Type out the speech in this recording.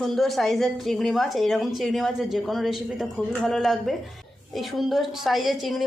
সুন্দর সাইজের চিংড়ি মাছ, এইরকম চিংড়ি মাছের যে কোনো রেসিপিতে খুবই ভালো লাগবে। এই সুন্দর সাইজের চিংড়ি।